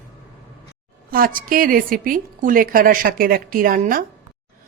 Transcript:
আজকের রেসিপি কুলেখাড়া শাকের একটি রান্না।